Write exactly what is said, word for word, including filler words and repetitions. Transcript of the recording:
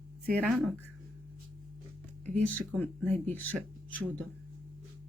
Цей ранок віршиком "Найбільше чудо".